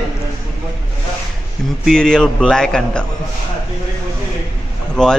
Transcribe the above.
Imperial black అంట, royal.